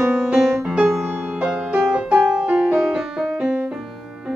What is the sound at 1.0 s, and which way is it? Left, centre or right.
Music, right.